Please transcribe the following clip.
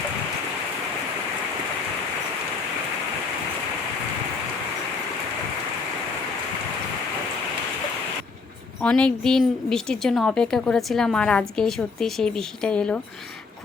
অনেক দিন বৃষ্টির জন্য অপেক্ষা করেছিলাম, আর আজকেই সত্যি সেই বৃষ্টিটা এলো।